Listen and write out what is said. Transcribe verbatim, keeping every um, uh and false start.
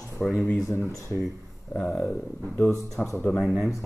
for any reason to uh, those types of domain names.